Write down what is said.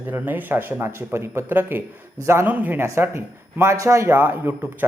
निर्णय, शासनाचे परिपत्रके जाणून घेण्यासाठी माझ्या या यूट्यूब.